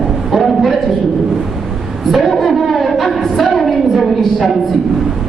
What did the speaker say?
কোরআন পড়েছে শুধু। যাউহু আহসানু মিন যাউইশ শামসি।